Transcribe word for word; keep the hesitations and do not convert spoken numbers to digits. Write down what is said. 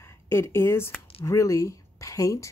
It is really paint.